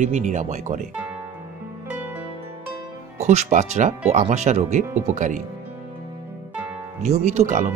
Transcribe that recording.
কৃমি নিরাময় করে। খোস পাচড়া ও আমাশা রোগে উপকারী। নিয়মিত কালো।